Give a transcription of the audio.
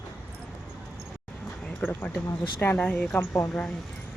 इकडं पाठीमागं स्टँड आहे, कंपाऊंड आहे.